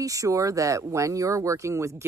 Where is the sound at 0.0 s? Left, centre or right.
Right.